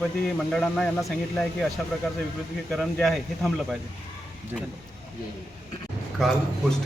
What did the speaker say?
गणपती मंडळांना यांना सांगितलं आहे की अशा प्रकारचं विकृतीकरण जे आहे हे थांबलं पाहिजे. काल पोस्ट.